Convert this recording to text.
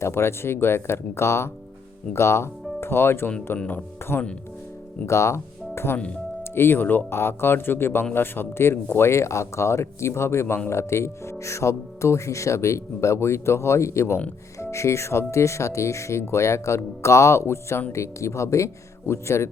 তারপর আছে গয়াকার গা, গা, ঠ যন্তন্য ঠন, গা ঠন। এই হলো আকার যোগে বাংলা শব্দের গয়ে আকার কিভাবে বাংলাতে শব্দ হিসাবে ব্যবহৃত হয় এবং সেই শব্দের সাথে সেই গয়াকার গা উচ্চারণটি কিভাবে উচ্চারিত।